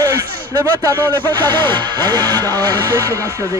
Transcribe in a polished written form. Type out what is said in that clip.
Levanta a mão, levanta a mão. Olha que da hora, eu sempre gosto de fazer.